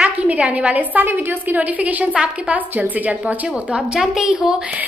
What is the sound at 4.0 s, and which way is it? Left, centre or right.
Speech, centre.